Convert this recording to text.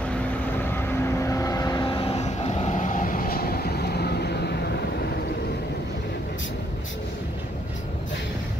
(no speech)